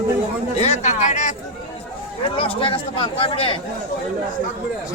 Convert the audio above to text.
এ কাকা, এটা নষ্ট হয়ে গেছে তো পান কয় মিনিট?